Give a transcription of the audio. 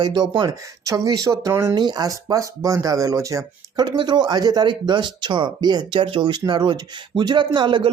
વાયદો પણ 2603ની આસપાસ બંધ આવેલો છે. ખેડૂત મિત્રો, આજે તારીખ 10/6/2024ના રોજ ગુજરાતના અલગ